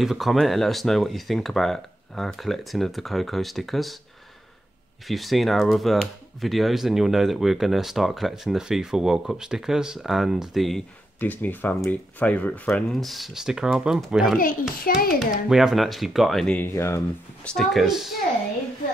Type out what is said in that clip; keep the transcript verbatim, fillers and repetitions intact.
Leave a comment and let us know what you think about our collecting of the Coco stickers. If you've seen our other videos, then you'll know that we're gonna start collecting the FIFA World Cup stickers and the Disney Family Favourite Friends sticker album. We haven't Why don't you show them? We haven't actually got any um, stickers. Well, we do, but